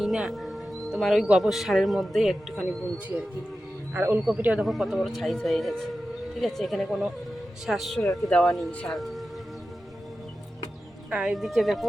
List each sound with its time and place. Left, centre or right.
0.0 s speech: centre
3.9 s speech: right
4.4 s speech: right
4.6 s speech: centre
8.3 s speech: centre
8.9 s speech: centre
11.1 s speech: centre